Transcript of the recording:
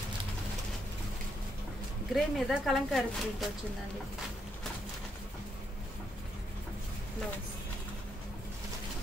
Grey మీద Kalamkari print వచ్చిందండి. Blouse.